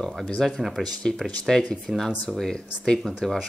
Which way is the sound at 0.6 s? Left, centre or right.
Centre.